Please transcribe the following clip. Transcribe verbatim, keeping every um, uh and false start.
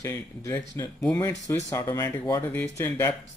directional movement switch, automatic water resistant depth.